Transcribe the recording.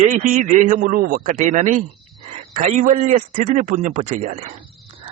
దేహీ దేహములు ఒక్కటేనని కైవల్య స్థితిని పుంజింపచేయాలి.